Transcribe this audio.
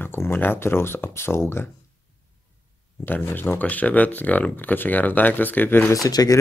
Akumuliatoriaus apsauga. Dar nežinau, kas čia, bet gali būt, kad čia geras daiktas, kaip ir visi čia geri.